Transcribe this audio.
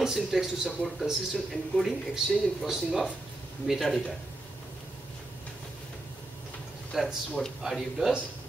Syntax to support consistent encoding, exchange and processing of metadata. That's what RDF does.